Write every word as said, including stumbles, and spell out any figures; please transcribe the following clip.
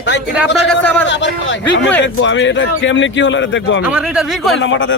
এটা আপনার কাছে আমার রিকোয়েস্ট। আমি দেখবো, আমি এটা কেমনে কি হলো এটা দেখবো আমি। আমার এটা রিকোয়েস্ট। তোমার নাম্বারটা।